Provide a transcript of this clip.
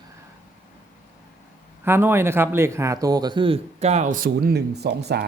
ฮานอยนะครับ เลข5ตัวก็คือ 90123